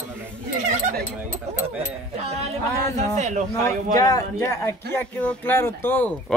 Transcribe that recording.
Me gusta el café. Ah, no, no, ya, aquí ya quedó claro todo.